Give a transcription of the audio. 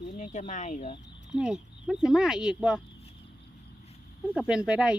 ศูนย์ยังจะมาอีกเหรอ นี่ มันสิมาอีกบ่ มันก็เป็นไปได้